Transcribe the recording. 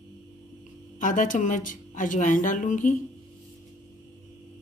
आधा चम्मच अजवाइन डालूंगी।